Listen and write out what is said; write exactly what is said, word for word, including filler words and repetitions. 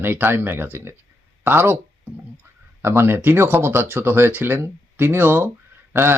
এই টাইম ম্যাগাজিনের, তারও মানে তিনিও ক্ষমতাচ্যুত হয়েছিলেন, তিনিও।